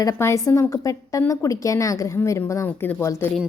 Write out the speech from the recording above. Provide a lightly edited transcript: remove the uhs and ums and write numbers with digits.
പായസം നമുക്ക് പെട്ടെന്ന് കുടിക്കാൻ ആഗ്രഹം വരുമ്പോൾ നമുക്കിതുപോലത്തെ ഒരു